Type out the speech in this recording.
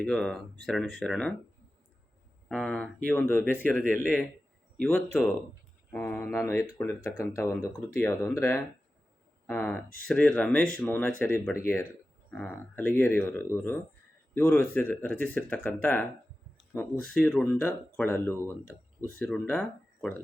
ಶರಣು ಶರಣು. ಈ ಒಂದು ಬೇಸಿಗೆ ರಜೆಯಲ್ಲಿ ಇವತ್ತು ನಾನು ಎತ್ಕೊಂಡಿರ್ತಕ್ಕಂಥ ಒಂದು ಕೃತಿ ಯಾವುದು ಅಂದರೆ, ಶ್ರೀ ರಮೇಶ್ ಮೌನಾಚಾರಿ ಬಡ್ಗೇರ್, ಹಲಗೇರಿಯವರು ಇವರು ರಚಿಸಿರ್ತಕ್ಕಂಥ ಉಸಿರುಂಡ ಕೊಳಲು ಅಂತ. ಉಸಿರುಂಡ ಕೊಳಲು.